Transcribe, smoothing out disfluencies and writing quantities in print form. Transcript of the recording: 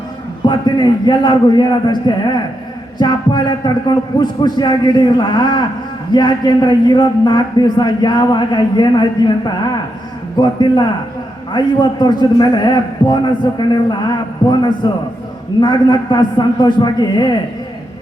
ಬರ್ತೀನಿ. ಎಲ್ಲರಿಗೂ ಹೇಳೋದಷ್ಟೇ, ಚಪ್ಪಾಳೆ ತಡ್ಕೊಂಡು ಖುಷಿ ಖುಷಿಯಾಗಿ ಇಡಿರ್ಲ. ಯಾಕೆಂದ್ರೆ ಇರೋದ್ 4 ದಿವಸ, ಯಾವಾಗ ಏನಾಯ್ತೀವಿ ಅಂತ ಗೊತ್ತಿಲ್ಲ. 50 ವರ್ಷದ ಮೇಲೆ ಬೋನಸ್ ಕಣಿರ್ಲ, ಬೋನಸ್ಸು. ನಗ್ ನಗ್ತಾ ಸಂತೋಷವಾಗಿ.